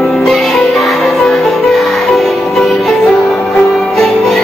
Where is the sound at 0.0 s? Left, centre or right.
Centre.